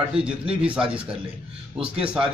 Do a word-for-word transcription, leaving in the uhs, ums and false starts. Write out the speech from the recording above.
Party जितनी भी साजिश कर ले, उसके साजिश।